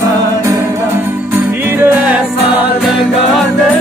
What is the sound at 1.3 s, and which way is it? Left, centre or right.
Music, right.